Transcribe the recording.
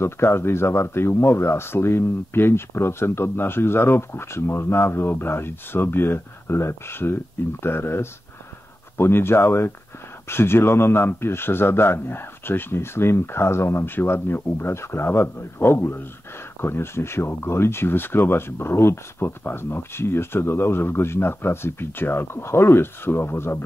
Od każdej zawartej umowy, a Slim 5% od naszych zarobków. Czy można wyobrazić sobie lepszy interes? W poniedziałek przydzielono nam pierwsze zadanie. Wcześniej Slim kazał nam się ładnie ubrać w krawat, no i w ogóle koniecznie się ogolić i wyskrobać brud spod paznokci. I jeszcze dodał, że w godzinach pracy picie alkoholu jest surowo zabronione.